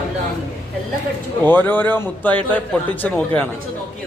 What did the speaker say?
എല്ലാം കടിച്ചു. ഓരോരോ മുത്തായിട്ട് പൊട്ടിച്ച് നോക്കുകയാണ്. പൊട്ടിച്ച് നോക്കിയത്.